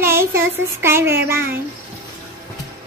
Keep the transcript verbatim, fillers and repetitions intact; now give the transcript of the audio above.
So subscribe, bye.